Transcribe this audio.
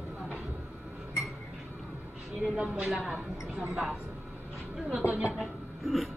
Ininom mo lahat ng isang baso. Ano luto niya, te?